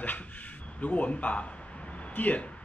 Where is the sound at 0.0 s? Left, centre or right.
Left.